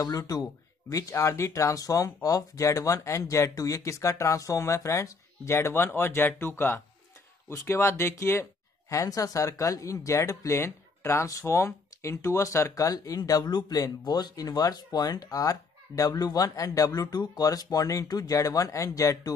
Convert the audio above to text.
W2 which are the transform of Z1 and Z2। ये किसका transform है friends, Z1 और Z2 का। उसके बाद देखिए, hence a circle in Z plane transform into a circle in W plane whose inverse point are W1 and W2 corresponding to Z1 and Z2।